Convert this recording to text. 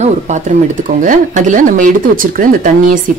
ஒரு பாத்திரம் எடுத்துக்கோங்க. அதுல நம்ம எடுத்து வச்சிருக்கிற இந்த தண்ணியை.